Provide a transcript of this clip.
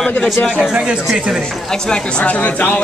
Look at the dishes. X Factor is creativity. X Factor.